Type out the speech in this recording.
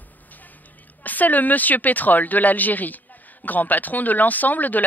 C'est le monsieur pétrole de l'Algérie, grand patron de l'ensemble de la